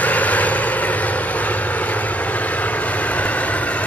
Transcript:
(no speech)